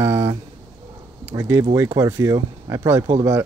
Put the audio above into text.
I gave away quite a few. I probably pulled about